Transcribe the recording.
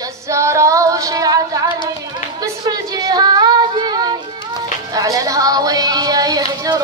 الزهرة وشيعة علي باسم الجهاد على الهوية يهدر.